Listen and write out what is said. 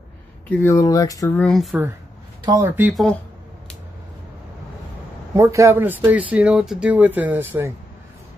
Give you a little extra room for taller people. More cabinet space so you know what to do with in this thing.